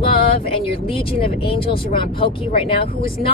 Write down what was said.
Love and your legion of angels around Poki right now, who is not.